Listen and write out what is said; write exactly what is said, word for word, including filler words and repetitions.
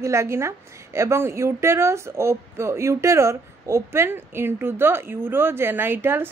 ଲାଗିନା ଏବଂ uterus ureter open into the urogenital.